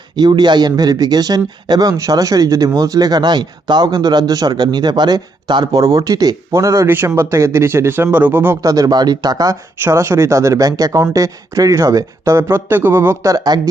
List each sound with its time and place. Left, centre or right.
0.2 s speech: right
1.9 s speech: right
5.8 s speech: right
6.5 s speech: right
6.8 s speech: right
8.6 s speech: right
9.9 s speech: right
12.2 s speech: right
13.2 s speech: right